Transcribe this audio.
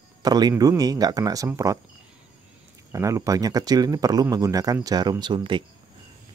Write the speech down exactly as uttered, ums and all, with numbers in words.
terlindungi, nggak kena semprot. Karena lubangnya kecil ini perlu menggunakan jarum suntik.